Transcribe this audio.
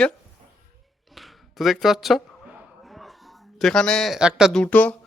তো দেখতে পাচ্ছ, তো এখানে একটা দুটো।